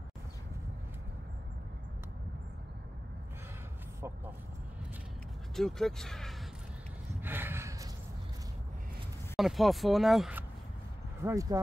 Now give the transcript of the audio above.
Fuck off. Two clicks. On a par 4 now. Right down.